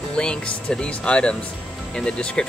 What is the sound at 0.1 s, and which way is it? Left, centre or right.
Speech, centre.